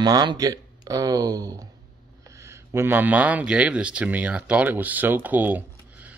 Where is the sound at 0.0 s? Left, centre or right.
Centre.